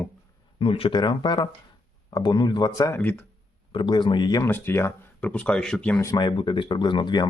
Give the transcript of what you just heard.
0,4 А або 0,2 С від приблизної ємності. Я припускаю, що ємність має бути десь приблизно 2.